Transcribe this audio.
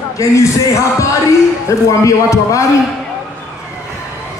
Can you say habari? Hebu waambie watu habari.